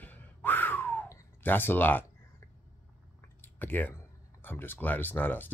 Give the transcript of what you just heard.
Whew, that's a lot. Again, I'm just glad it's not us.